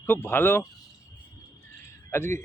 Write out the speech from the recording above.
খুব ভালো। আজকে।